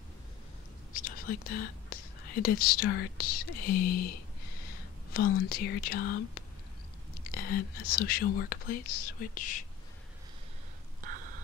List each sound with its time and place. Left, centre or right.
0.9 s speech: left
5.1 s speech: left